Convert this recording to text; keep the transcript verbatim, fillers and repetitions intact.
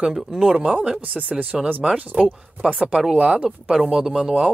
câmbio normal, né? Você seleciona as marchas ou passa para o lado, para o modo manual.